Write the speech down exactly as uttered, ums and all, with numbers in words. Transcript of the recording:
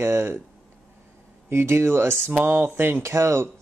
Uh, you do a small thin coat.